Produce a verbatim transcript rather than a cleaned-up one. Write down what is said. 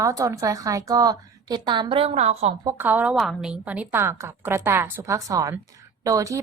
จนใครๆก็ติดตามเรื่องราวของพวกเขาระหว่างหนิงปณิตากับกระแตสุภักษร โดยที่